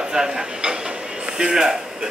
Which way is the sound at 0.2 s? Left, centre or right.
Right.